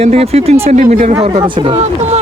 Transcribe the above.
10 থেকে 15 সেন্টিমিটার হওয়ার কথা ছিল।